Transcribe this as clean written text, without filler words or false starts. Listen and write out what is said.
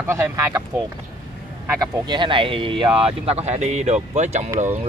Có thêm hai cặp phuộc. Hai cặp phuộc như thế này thì chúng ta có thể đi được với trọng lượng.